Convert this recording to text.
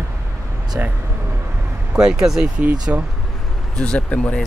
C'è quel caseificio Giuseppe Moresi.